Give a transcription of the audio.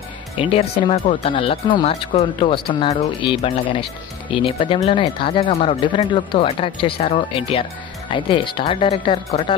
ఎన్టీఆర్ సినిమాకు తన లక్ను మార్చుకుంటూ వస్తున్నాడు ఈ బండ్ల గణేష్. ఈ నేపథ్యంలోనే తాజాగా మరో డిఫరెంట్ లుక్తో అట్రాక్ట్ చేశారు ఎన్టీఆర్. అయితే స్టార్ డైరెక్టర్ కొరటాల.